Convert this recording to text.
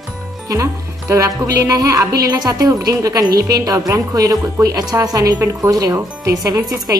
है ना। तो अगर आपको भी लेना है, आप भी लेना चाहते हो ग्रीन कलर का नेल पेंट और ब्रांड खोज रहे हो, कोई अच्छा सा नेल पेंट खोज रहे हो, तो ये 7 सीज का।